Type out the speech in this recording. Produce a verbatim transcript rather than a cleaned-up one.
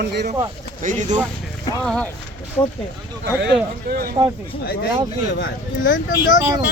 કહી દીધું. એકોતેર, છોતેર, એકાસી, બ્યાસી.